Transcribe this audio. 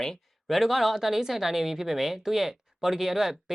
တယ်။ရိုနယ်ဒိုကတော့အသက်40တိုင်နေပြီဖြစ်ပေမဲ့သူ့ရဲ့ပေါ်တူဂီအတွက်